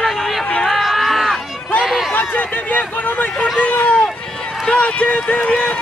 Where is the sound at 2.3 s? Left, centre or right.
Left.